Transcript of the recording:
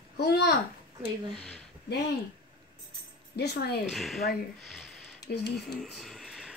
Who won? Cleveland. Dang. This one is right here. His defense.